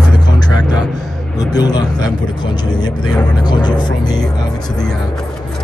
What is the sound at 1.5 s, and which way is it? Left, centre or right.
Speech, centre.